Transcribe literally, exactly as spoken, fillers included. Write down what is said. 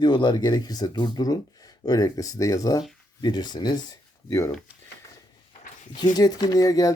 Videolar gerekirse durdurun. Öylelikle siz de yazabilirsiniz diyorum. İkinci etkinliğe geldik.